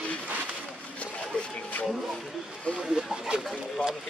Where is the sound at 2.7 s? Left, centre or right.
Left.